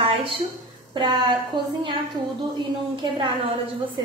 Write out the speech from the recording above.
Baixo pra cozinhar tudo e não quebrar na hora de você.